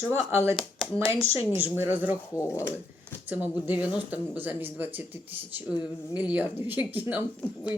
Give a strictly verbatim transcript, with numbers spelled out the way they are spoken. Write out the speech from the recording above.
Але менше, ніж ми розраховували. Це, мабуть, дев'яносто замість двадцяти тисяч е, мільярдів, які нам.